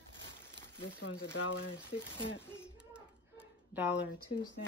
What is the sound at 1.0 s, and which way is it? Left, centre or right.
Speech, left.